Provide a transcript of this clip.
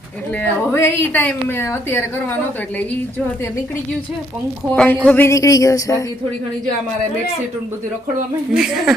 એટલે હવે ઈ ટાઈમ મેં અત્યારે કરવાનો હતો, એટલે ઈ જો અત્યારે નીકળી ગયું છે. પંખો પંખો બી નીકળી ગયો છે. બાકી થોડી ઘણી જો અમારે બેડશીટ બધું રખડવા માંડ્યું છે.